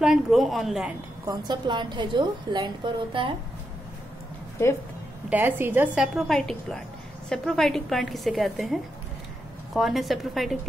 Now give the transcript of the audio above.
Plant grow on land, कौन सा plant है जो लैंड पर होता है? Fifth, dash is a saprophytic plant. Saprophytic plant किसे कहते हैं? कौन है सेप्रोफाइटिक?